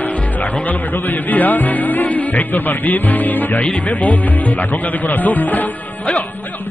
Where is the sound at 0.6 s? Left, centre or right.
Left.